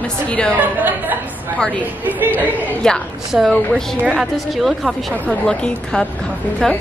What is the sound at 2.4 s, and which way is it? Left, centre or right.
Speech, right.